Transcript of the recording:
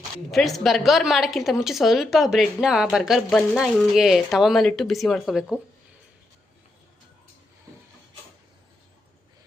Friends, burger ಮಾಡೋಕ್ಕಿಂತ ಮುಂಚೆ ಸ್ವಲ್ಪ ಬ್ರೆಡ್ನ, ಬರ್ಗರ್ ಬನ್ನ ಹಿಂಗೆ ತವ ಮೇಲಿಟ್ಟು ಬಿಸಿ ಮಾಡ್ಕೋಬೇಕು.